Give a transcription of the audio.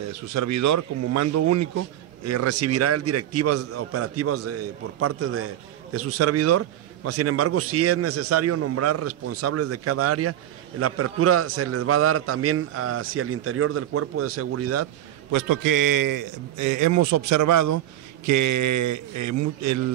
Su servidor como mando único recibirá directivas operativas por parte de su servidor, mas sin embargo sí es necesario nombrar responsables de cada área. La apertura se les va a dar también hacia el interior del cuerpo de seguridad, puesto que hemos observado que el